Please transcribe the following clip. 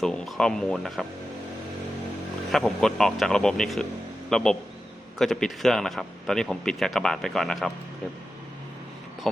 สูงข้อมูลนะครับ ถ้าผมกดออกจากระบบนี่คือ ระบบก็จะปิดเครื่องนะครับ ตอนนี้ผมปิดกากบาทไปก่อนนะครับ ผม